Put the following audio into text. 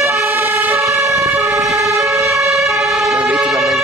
Dan weet je dat mijn.